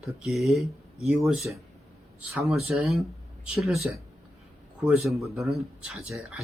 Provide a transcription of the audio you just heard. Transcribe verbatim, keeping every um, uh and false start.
특히 이월생, 삼월생, 칠월생, 구월생 분들은 자제하셔야.